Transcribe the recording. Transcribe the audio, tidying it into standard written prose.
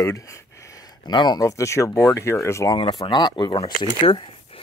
And I don't know if this here board here is long enough or not. We're going to see here.